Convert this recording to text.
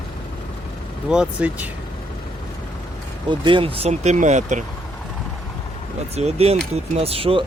21 сантиметр. 21, тут у нас що?